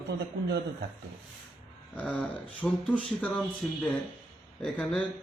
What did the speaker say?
কোন জায়গাতে থাকতো? সন্তোষ সীতারাম শিন্ডে এখানে।